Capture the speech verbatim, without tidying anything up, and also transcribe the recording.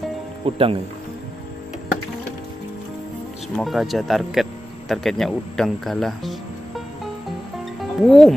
Udang ya. Semoga aja target targetnya udang galah. Uh,